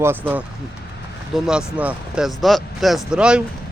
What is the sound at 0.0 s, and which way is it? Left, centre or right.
Speech, centre.